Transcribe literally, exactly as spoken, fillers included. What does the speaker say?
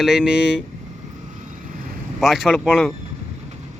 કાર્યાલયની પાછળ પણ.